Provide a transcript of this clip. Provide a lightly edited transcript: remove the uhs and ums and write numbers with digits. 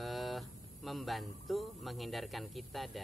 Membantu menghindarkan kita.